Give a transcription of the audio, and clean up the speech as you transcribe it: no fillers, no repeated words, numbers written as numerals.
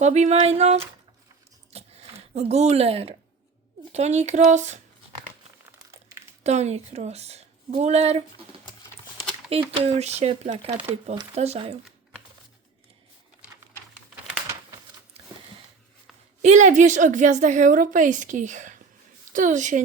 Kobbie Mainoo, Guler, Toni Kroos, Toni Kroos, Guler. I tu już się plakaty powtarzają. Ile wiesz o gwiazdach europejskich? To się